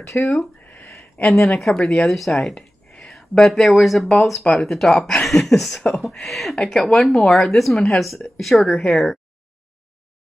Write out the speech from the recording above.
Too, and then I covered the other side. But there was a bald spot at the top, so I cut one more. This one has shorter hair.